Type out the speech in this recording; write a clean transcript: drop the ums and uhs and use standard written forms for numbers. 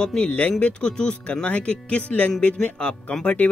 अपनी लैंग्वेज को चूज करना है कि किस लैंग्वेज में आप कंफर्टेबल।